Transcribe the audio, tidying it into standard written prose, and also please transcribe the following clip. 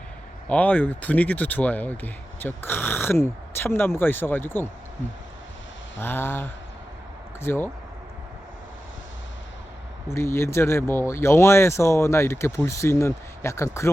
아, 여기 분위기도 좋아요. 여기 저 큰 참나무가 있어가지고, 아, 그죠? 우리 예전에 뭐 영화에서나 이렇게 볼 수 있는 약간 그런.